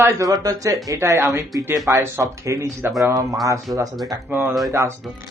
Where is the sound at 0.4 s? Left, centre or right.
Right.